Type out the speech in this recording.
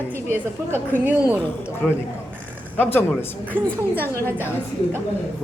TV에서 폴카 금융으로 또 그러니까 깜짝 놀랐습니다. 큰 성장을 하지 않았습니까?